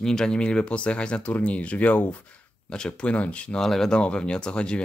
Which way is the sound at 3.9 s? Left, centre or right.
Left.